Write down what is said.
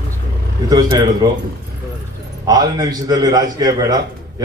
ಹಿತವಚನ ಹೇಳಿದ್ರು. ಹಾಲಿನ ವಿಷಯದಲ್ಲಿ ರಾಜಕೀಯ ಬೇಡ.